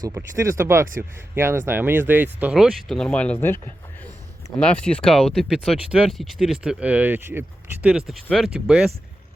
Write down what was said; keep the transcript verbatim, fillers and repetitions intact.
Супер. чотириста баксів. Я не знаю, мені здається, то гроші, то нормальна знижка. На всі скаути п'ятсот чотири, чотириста, е, чотириста чотири без.